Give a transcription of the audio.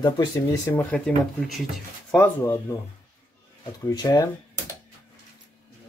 Допустим, если мы хотим отключить фазу одну, отключаем.